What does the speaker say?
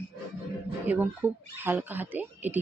এবং খুব হালকা হাতে এটি।